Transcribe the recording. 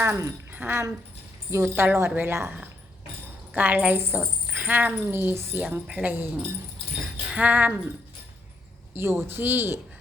ามอยู่ตลอดเวลา การไลฟ์สดห้ามมีเสียงเพลง ห้ามอยู่ที่